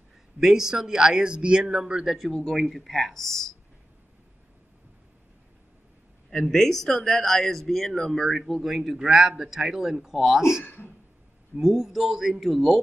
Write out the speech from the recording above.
based on the ISBN number that you were going to pass. And based on that ISBN number, it will going to grab the title and cost, move those into low